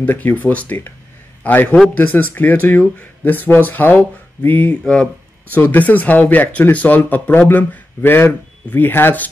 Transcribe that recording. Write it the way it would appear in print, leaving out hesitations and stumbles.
The Q4 state. I hope this is clear to you. This was how we so this is how we actually solve a problem where we have